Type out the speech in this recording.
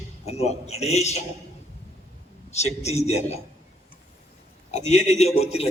ಅನ್ನುವ ಗಣೇಶ ಶಕ್ತಿ ಇದೆಯಲ್ಲ, ಅದು ಏನಿದೆಯೋ ಗೊತ್ತಿಲ್ಲ.